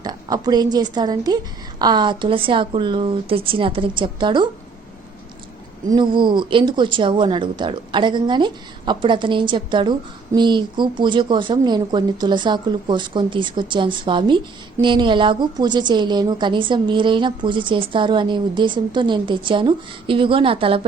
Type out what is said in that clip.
అప్పుడు ఏం చేస్తాడంటే ఆ తులసి ఆకులు తెచ్చిన అతనికి చెప్తాడు, నువ్వు ఎందుకు వచ్చావు అని అడుగుతాడు. అడగంగానే అప్పుడు అతను ఏం చెప్తాడు, మీకు పూజ కోసం నేను కొన్ని తులసాకులు కోసుకొని తీసుకొచ్చాను స్వామి, నేను ఎలాగూ పూజ చేయలేను, కనీసం మీరైనా పూజ చేస్తారు అనే ఉద్దేశంతో నేను తెచ్చాను, ఇవిగో నా తలపై.